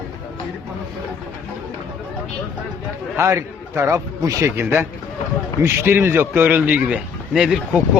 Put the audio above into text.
Her taraf bu şekilde. Müşterimiz yok görüldüğü gibi. Nedir? Koku.